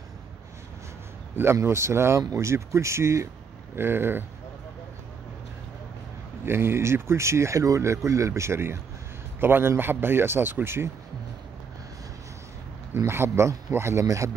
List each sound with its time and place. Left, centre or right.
1.3 s speech: right
6.4 s speech: right
12.9 s speech: right